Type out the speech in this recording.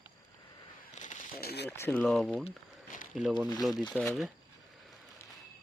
এই হচ্ছে লবণ, এই লবণগুলো দিতে হবে।